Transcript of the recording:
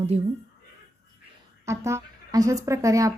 देऊ. आता अशाच प्रकारे.